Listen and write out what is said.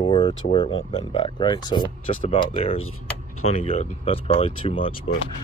To where it won't bend back, right? So just about there is plenty good. That's probably too much, but